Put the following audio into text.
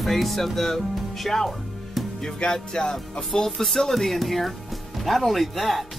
Face of the shower. You've got a full facility in here. Not only that,